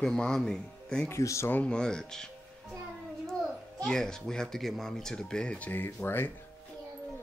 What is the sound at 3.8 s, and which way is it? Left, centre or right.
Speech, centre.